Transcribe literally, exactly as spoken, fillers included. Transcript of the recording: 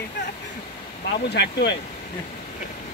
बाबू झाटतोय.